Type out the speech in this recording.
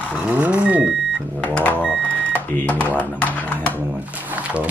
Wow, ini warna merahnya teman-teman.